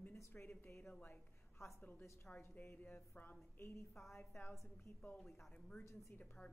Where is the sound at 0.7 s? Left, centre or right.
Left.